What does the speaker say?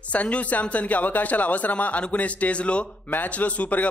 సంజు శాంసన్ కి అవకాశాలు అవసరమా అనుకునే స్టేజ్ లో మ్యాచ్ లో సూపర్ గా